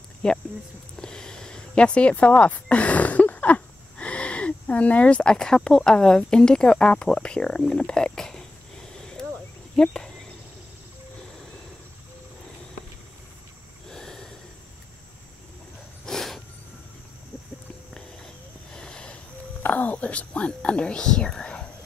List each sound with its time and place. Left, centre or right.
0.2 s speech: centre
9.8 s speech: centre
13.9 s snort: centre
16.1 s a sound: centre
17.9 s a sound: centre
19.6 s speech: left; by 21.6 s centre